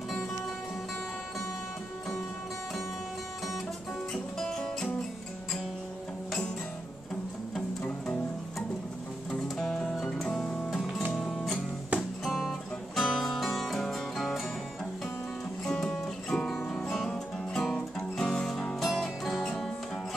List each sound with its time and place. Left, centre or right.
4.1 s music: centre
7.5 s music: centre
9.3 s music: centre
11.9 s music: right
12.3 s music: centre
15.6 s music: centre